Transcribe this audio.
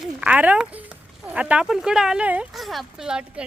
आरव, आता आपण कुठं आलोय? प्लॉट.